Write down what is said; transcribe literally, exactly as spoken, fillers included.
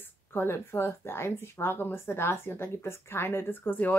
Colin Firth der einzig wahre Mister Darcy und da gibt es keine Diskussion.